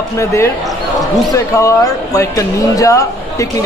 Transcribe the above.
আপনাদের বুফে খাওয়ার কয়েকটা নিনজা টেকনিক।